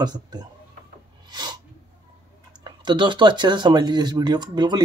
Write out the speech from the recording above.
कर सकते हैं। तो दोस्तों अच्छे से समझ लीजिए इस वीडियो को, बिल्कुल।